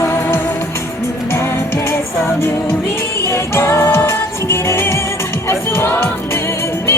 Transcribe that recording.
눈앞에서 우리의 거친 길은 알 수 없는.